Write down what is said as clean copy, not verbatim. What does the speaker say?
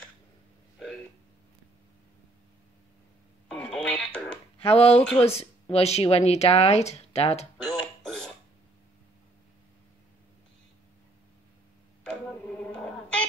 How old was you when you died, Dad?